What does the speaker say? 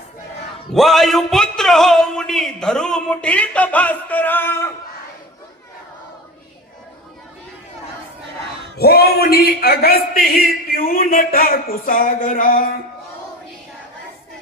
वायुपुत्र होऊनी धरू मुठीत भास्करा. होऊनी अगस्ती पिऊन टाकू सागरा.